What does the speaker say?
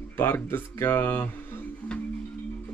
Парк дъска.